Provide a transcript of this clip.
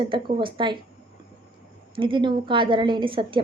చెంతకు వస్తాయి. ఇది నువ్వు కాదనలేని సత్యం.